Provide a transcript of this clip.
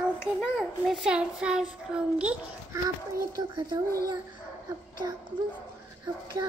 Okay ना, मैं French fries खाऊंगी। आप ये तो खत्म हो गया, अब क्या करूँ, अब क्या।